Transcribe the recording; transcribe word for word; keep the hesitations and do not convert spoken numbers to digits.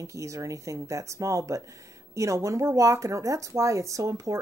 Yankees or anything that small, but you know, when we're walking, that's why it's so important.